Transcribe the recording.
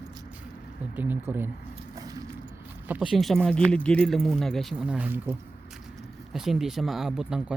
Guntingin ko rin. Tapos yung sa mga gilid-gilid lang muna guys yung unahin ko. Kasi hindi siya maabot ng.